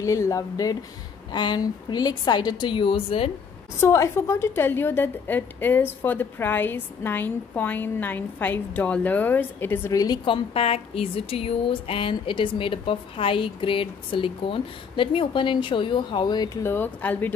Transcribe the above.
Really loved it and really excited to use it. So I forgot to tell you that it is for the price $9.95. It is really compact, easy to use, and it is made up of high grade silicone. Let me open and show you how it looks. I'll be